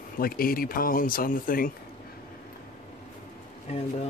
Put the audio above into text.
Like 80 pounds on the thing. And